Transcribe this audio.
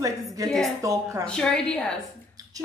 Likely to get a stalker. She already has.